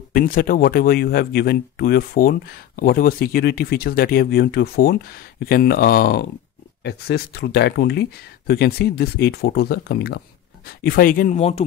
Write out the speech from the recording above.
Pinsetter, whatever you have given to your phone, whatever security features that you have given to your phone, you can access through that only. So you can see these 8 photos are coming up. If I again want to